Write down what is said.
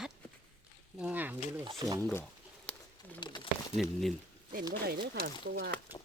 ยังงามอยู่เลย สองดอก เน้น เด่นบ่ได้เด้อค่ะเพราะว่า